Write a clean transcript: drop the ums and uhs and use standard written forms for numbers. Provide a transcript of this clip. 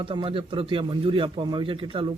તમારા તરફથી આ મંજૂરી આપવામાં આવી છે, કેટલા લોકો?